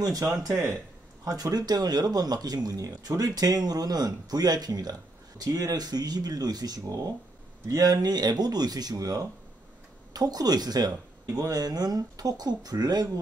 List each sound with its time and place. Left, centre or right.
0.0 s speech: right
0.5 s speech: right
1.2 s speech: right